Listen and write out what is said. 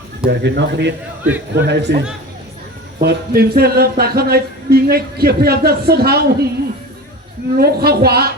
อยากเห็นน้องคนนี้ติดคนไทยซี เปิดริมเส้นแล้วตัดข้างในยิงไงเขียบพยายามจะส้นเท้า ลกเข้าขวา